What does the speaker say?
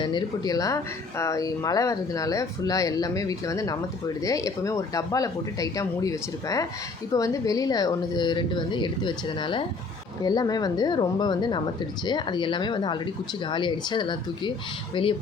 நெருப்பட்டியெல்லாம் மழை வர்றதுனால ஃபுல்லாக எல்லாமே வீட்டில் வந்து நமத்து போயிடுது. எப்போவுமே ஒரு டப்பாவில் போட்டு டைட்டாக மூடி வச்சுருப்பேன். இப்போ வந்து வெளியில் ஒன்று ரெண்டு வந்து எடுத்து வச்சதுனால எல்லாமே வந்து ரொம்ப வந்து நமத்துடுச்சு. அது எல்லாமே வந்து ஆல்ரெடி குச்சி காலி ஆகிடுச்சு. அதெல்லாம் தூக்கி வெளியே.